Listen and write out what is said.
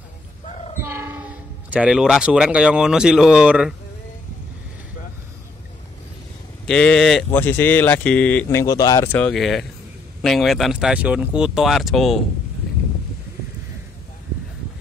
Jare Lurah Suren kaya ngono sih, Lur. Ki posisi lagi ning Kutoarjo nggih. Ning wetan stasiun Kutoarjo.